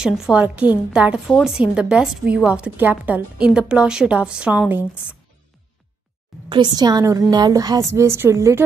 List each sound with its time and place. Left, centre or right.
0.0 s a woman's voice: centre
6.5 s a woman's voice: centre